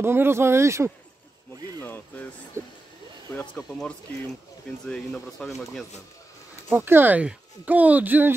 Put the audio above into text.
Bo my rozmawialiśmy. Mogilno, to jest w Kujawsko-Pomorskim między Inowrocławiem a Gnieznem. Okej, około 90.